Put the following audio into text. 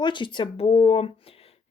Хочеться, бо.